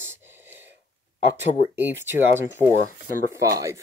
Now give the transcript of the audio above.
October 8th, 2004, number 5.